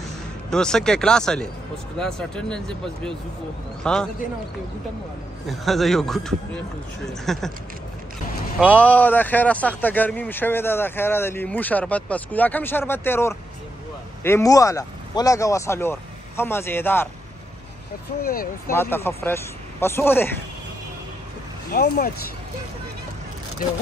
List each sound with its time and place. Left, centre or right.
0.5 s speech: centre
3.8 s speech: centre
5.5 s speech: centre
8.5 s speech: centre
18.2 s speech: left
18.7 s speech: centre
21.7 s speech: left